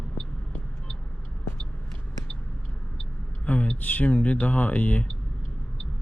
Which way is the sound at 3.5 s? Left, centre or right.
Left.